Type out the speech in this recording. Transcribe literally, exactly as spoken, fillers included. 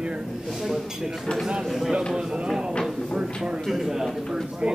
Here, and if they're not doubling at all, the first part of the first game.